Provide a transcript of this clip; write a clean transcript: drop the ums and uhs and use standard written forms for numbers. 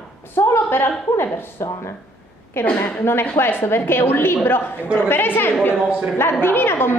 Solo per alcune persone, che non è questo, perché è un libro, per esempio, la Divina Commedia.